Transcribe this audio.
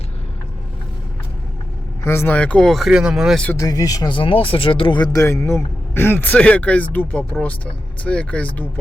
Не знаю, якого хрена мене сюди вічно заносить вже другий день. Ну, це якась дупа просто. Це якась дупа.